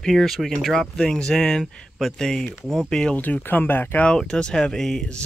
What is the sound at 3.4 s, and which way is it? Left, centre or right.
Speech, left.